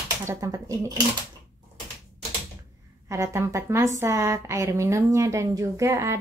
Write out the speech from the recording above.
Ada tempat ini. Ada tempat masak, air minumnya, dan juga